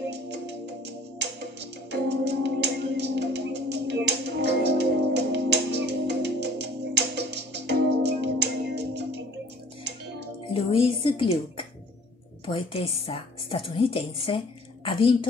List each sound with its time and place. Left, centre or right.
0.1 s music: right
10.5 s music: left
12.4 s a woman's voice: left